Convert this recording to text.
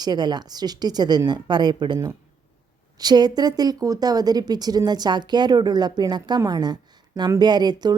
കല സൃഷ്ടിച്ചതെന്ന് പറയപ്പെടുന്നു. ക്ഷേത്രത്തിൽ കൂത്തവതരിപ്പിച്ചിരുന്ന ചാക്യാരോടുള്ള പിണക്കമാണ് നമ്പ്യാരെ.